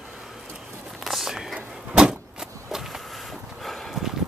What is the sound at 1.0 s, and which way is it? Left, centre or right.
Vehicle, centre.